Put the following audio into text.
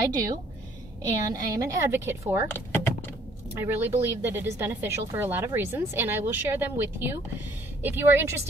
I do, and I am an advocate for. I really believe that it is beneficial for a lot of reasons, and I will share them with you. If you are interested.